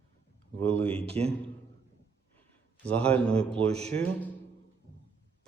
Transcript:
Великі. Загальною площею.